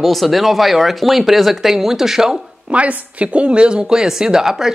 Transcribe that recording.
Bolsa de Nova York, uma empresa que tem muito chão, mas ficou mesmo conhecida a partir